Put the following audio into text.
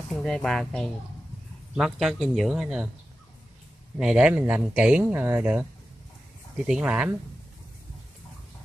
Tới ba cây mất chất dinh dưỡng hết rồi. Này để mình làm kiển rồi được đi triển lãm.